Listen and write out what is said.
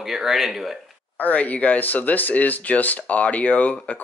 We'll get right into it. Alright, you guys, so this is just audio.